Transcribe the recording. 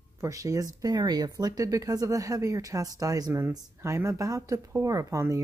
For she is very afflicted because of the heavier chastisements I am about to pour upon the